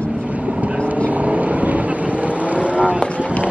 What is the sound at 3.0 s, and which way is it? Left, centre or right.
Boat, left.